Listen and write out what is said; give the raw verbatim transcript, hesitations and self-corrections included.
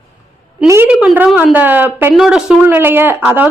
நீதிமன்றம் அந்த பெண்ணோட சூழ்நிலையை, அதாவது.